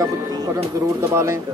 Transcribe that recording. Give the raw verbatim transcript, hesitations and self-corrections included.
Button ज़रूर दबा लें।